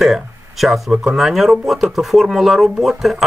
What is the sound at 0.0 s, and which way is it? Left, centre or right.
Speech, centre.